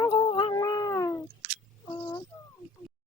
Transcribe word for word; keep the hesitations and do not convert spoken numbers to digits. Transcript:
Zama.